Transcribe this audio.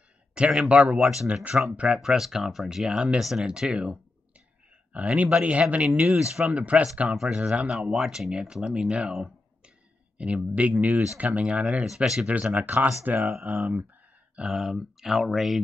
Terry and Barbara watching the Trump press conference. Yeah, I'm missing it too. Anybody have any news from the press conference? As I'm not watching it, let me know. Any big news coming out of it, especially if there's an Acosta outrage.